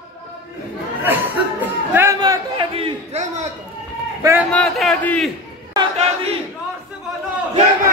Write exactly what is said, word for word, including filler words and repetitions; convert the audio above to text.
जय माता दी, जय माता, जय माता दी, माता दी।